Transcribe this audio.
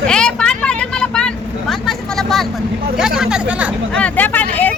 ए, पान पाहिजे मला, पान. पान पाहिजे मला, पान. घ्या की हातात, चला. हा, द्या पान. ए.